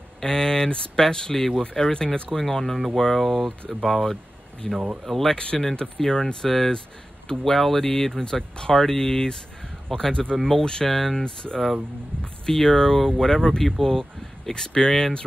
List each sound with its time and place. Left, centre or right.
0.2 s speech: centre
5.0 s speech: centre
5.3 s speech: left; by 11.2 s centre
11.2 s speech: left